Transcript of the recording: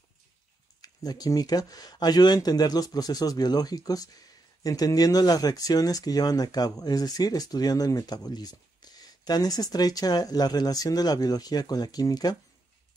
La química ayuda a entender los procesos biológicos, entendiendo las reacciones que llevan a cabo, es decir, estudiando el metabolismo. Tan es estrecha la relación de la biología con la química.